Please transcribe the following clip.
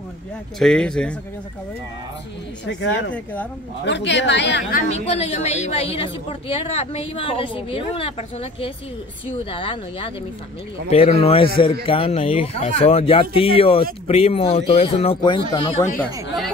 Sí, sí. Sí, claro. Porque vaya, a mí cuando yo me iba a ir así por tierra, me iba a recibir una persona que es ciudadano ya de mi familia. Pero no es cercana, hija. Son ya tíos, primos, todo eso no cuenta, no cuenta.